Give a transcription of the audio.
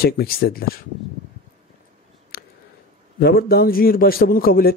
Çekmek istediler. Robert Downey Jr. başta bunu kabul